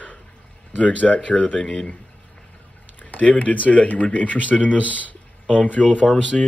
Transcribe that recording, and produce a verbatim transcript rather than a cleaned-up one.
the exact care that they need. David did say that he would be interested in this um, field of pharmacy.